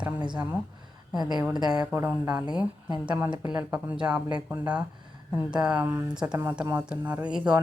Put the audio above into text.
నిజము. దేవుడి దయ కూడా ఉండాలి. ఎంతమంది పిల్లలు పాపం జాబ్ లేకుండా ఎంత సతమతమవుతున్నారు. ఈ.